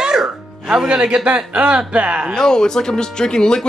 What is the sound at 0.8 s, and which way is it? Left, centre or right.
A man's voice, right.